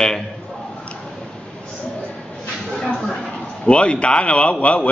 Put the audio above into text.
我用答案啊，我。